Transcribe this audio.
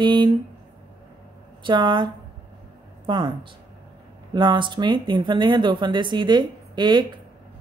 3 4 5। Last में 3 फंदे हैं, 2 फंदे सीधे, 1।